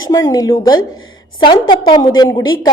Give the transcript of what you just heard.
Lakshman ನಿಲೂಗಲ್, ಸಾಂತಪ್ಪ ಮುದೇನ್ಗುಡಿ,